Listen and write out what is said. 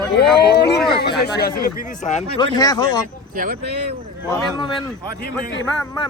โอ้ลืมไปใส่เสื้อศิลปินอีสาน รถแห่เขาออก เสียไว้ไป โมเมนต์โมเมนต์เมื่อกี้มา